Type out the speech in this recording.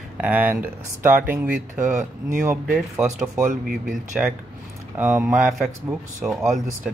And starting with new update, first of all we will check Myfxbook. So all the